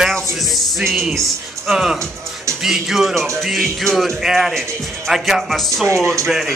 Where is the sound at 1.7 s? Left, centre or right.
Centre.